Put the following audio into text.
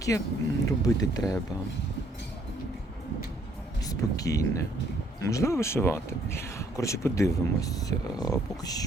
Таке робити треба. Спокійне. Можливо, вишивати. Коротше, подивимось. Поки що.